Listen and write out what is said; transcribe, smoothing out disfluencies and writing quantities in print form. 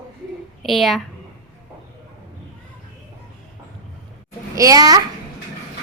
এয়া। এয়া।